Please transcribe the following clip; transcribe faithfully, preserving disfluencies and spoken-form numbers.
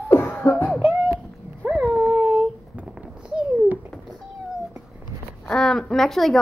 Hi. Hi. Cute, cute. Um, I'm actually going.